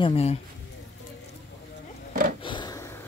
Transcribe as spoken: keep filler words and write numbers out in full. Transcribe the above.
Mira.